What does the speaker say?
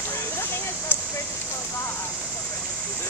But the thing is, the bridge is closed off, the footbridge. Is it?